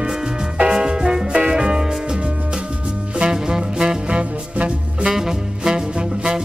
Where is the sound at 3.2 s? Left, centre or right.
Centre.